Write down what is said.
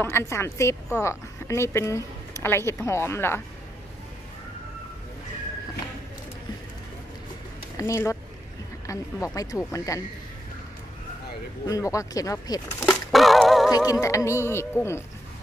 2 อัน 30ก็อันนี้เป็นอะไรเห็ดหอมเหรอ อันนี้รส อันบอกไม่ถูกเหมือนกัน มันบอกว่าเขียนว่าเผ็ด เคยกินแต่อันนี้กุ้ง